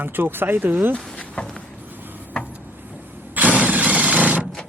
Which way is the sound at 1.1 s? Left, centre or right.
Left.